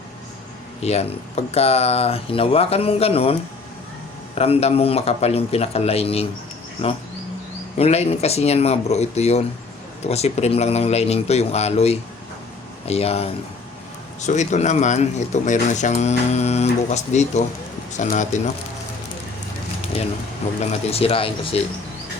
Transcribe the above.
Ayan. Pagka hinawakan mong ganon, ramdam mong makapal yung pinaka-lining, no? Yung lining kasi niyan, mga bro, ito yun. Ito kasi frame lang ng lining to, yung alloy. Ayan. So ito naman, ito mayroon na siyang bukas dito. Buksan natin, no? Ayan, no? Huwag lang natin sirain kasi.